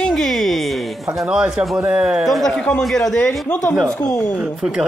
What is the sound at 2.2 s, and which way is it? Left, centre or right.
Speech, centre.